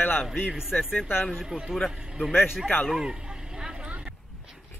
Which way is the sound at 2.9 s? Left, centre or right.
Centre.